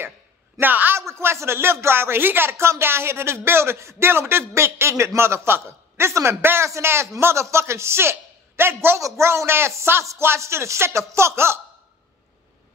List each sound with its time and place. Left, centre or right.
0.6 s a man's voice: right
0.9 s speech: right
2.5 s speech: right
9.0 s speech: right